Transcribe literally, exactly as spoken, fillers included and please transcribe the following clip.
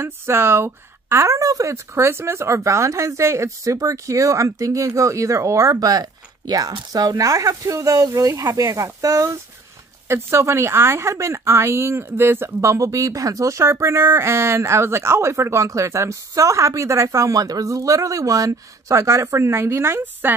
So I don't know if it's Christmas or Valentine's Day. It's super cute. I'm thinking it'd go either or, but yeah. So now I have two of those. Really happy I got those. It's so funny. I had been eyeing this Bumblebee pencil sharpener, and I was like, I'll wait for it to go on clearance. And I'm so happy that I found one. There was literally one. So I got it for ninety-nine cents.